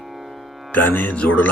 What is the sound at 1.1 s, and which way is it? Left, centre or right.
Speech, left.